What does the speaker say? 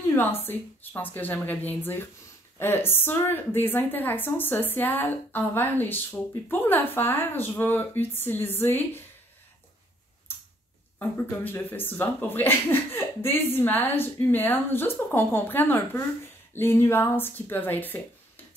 Nuancée, je pense que j'aimerais bien dire, sur des interactions sociales envers les chevaux. Puis pour le faire, je vais utiliser, un peu comme je le fais souvent, pour vrai, des images humaines, juste pour qu'on comprenne un peu les nuances qui peuvent être faites.